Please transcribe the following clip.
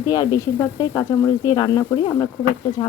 আর বেশিরভাগটাই কাঁচামরিচ দিয়ে রান্না করি, আমরা খুব একটা ঝাল।